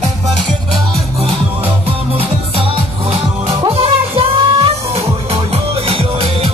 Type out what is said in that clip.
Cucaracha.